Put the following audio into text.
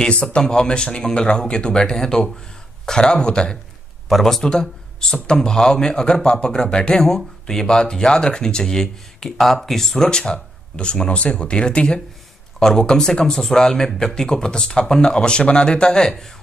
सप्तम भाव में शनि मंगल राहु केतु बैठे हैं तो खराब होता है, पर वस्तुतः सप्तम भाव में अगर पापग्रह बैठे हों तो ये बात याद रखनी चाहिए कि आपकी सुरक्षा दुश्मनों से होती रहती है और वो कम से कम ससुराल में व्यक्ति को प्रतिष्ठापन्न अवश्य बना देता है।